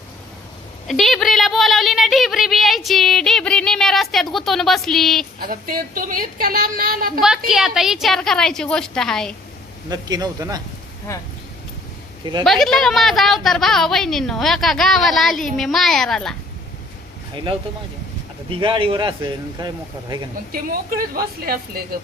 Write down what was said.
ढिबरीला बोलावली ना, ढिबरी बी यायची. ढिबरी निम्या रस्त्यात गुतून बसली. आता ते तुम्ही इतक्या लांब ना आला तर. बघ की आता, विचार करायची गोष्ट आहे. नक्की नव्हतं ना. हा. तिला. बघितलं का माझा अवतार भावा बहिणींनो? एका गावाला आली मी माहेराला. खायला होतं माझ्या. आता ती गाडीवर असेल, काय मोकार आहे का नाही? मग ते मोकळेच बसले असले ग.